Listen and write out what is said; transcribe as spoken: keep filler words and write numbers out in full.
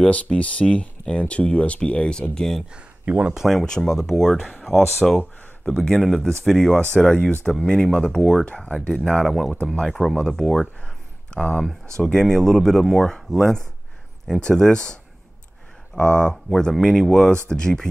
U S B C and two U S B A's. Again, you wanna plan with your motherboard. Also, the beginning of this video, I said I used the mini motherboard. I did not. I went with the micro motherboard. Um, so it gave me a little bit of more length into this. Uh, where the mini was, the G P